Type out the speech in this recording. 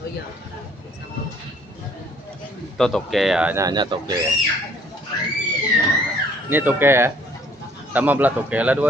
Tu toke ya, nya nya toke. Ni toke ya. Sama belah toke lah dua.